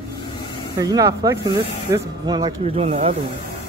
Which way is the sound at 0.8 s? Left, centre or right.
Centre.